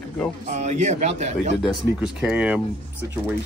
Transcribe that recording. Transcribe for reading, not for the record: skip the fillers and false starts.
Ago? Yeah, about that. They did that sneakers cam situation.